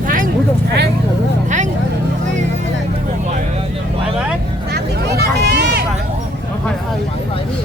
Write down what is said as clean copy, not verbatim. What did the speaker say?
แทง ไหวไหม 30 วินาที